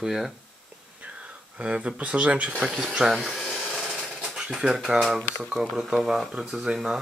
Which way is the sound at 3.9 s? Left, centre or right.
Centre.